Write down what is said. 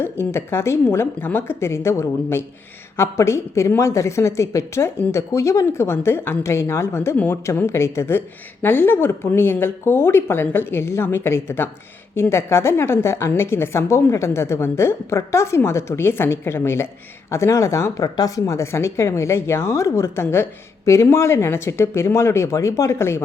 இந்த கதை மூலம் நமக்கு தெரிந்த ஒரு உண்மை. அப்படி பெருமாள் தரிசனத்தை பெற்ற இந்த குயவனுக்கு வந்து அன்றைய நாள் வந்து மோட்சமும் கிடைத்தது. நல்ல ஒரு புண்ணியங்கள், கோடி பலன்கள் எல்லாமே கிடைத்ததாம். இந்த கதை நடந்த அன்னைக்கு, இந்த சம்பவம் நடந்தது வந்து புரட்டாசி மாதத்துடைய சனிக்கிழமையில். அதனால தான் புரட்டாசி மாத சனிக்கிழமையில் யார் ஒருத்தங்க பெருமாளை நினச்சிட்டு பெருமாளுடைய வழிபாடுகளை